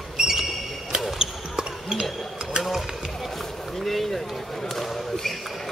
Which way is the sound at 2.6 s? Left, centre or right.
Centre.